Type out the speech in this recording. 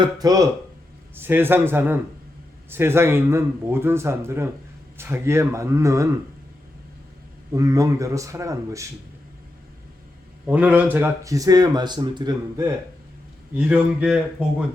이렇듯 세상 사는, 세상에 있는 모든 사람들은 자기에 맞는 운명대로 살아가는 것입니다. 오늘은 제가 기세의 말씀을 드렸는데 이런 게 복은.